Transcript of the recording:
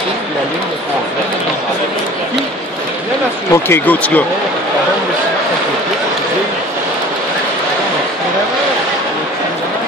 La ligne de contrôle. Puis, OK, go, tu go. La bonne décision un peu plus, tu dis, vraiment.